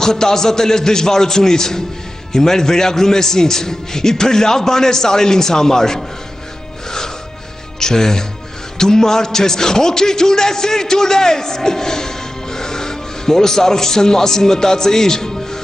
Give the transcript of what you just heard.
Ազատել ես դժվարությունից։ Հիմա էլ վերագրում ես ինձ։ Իբր լավ բան ես արել ինձ համար։ Չէ, դու մարդ չես, հոգի չունես, սիրտ չունես։ Մորս առողջության մասին մտածեիր։